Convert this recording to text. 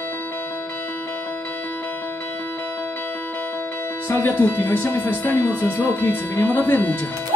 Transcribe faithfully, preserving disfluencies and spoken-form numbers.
Salve a tutti, noi siamo i Fast Animals and Slow Kids e veniamo da Perugia.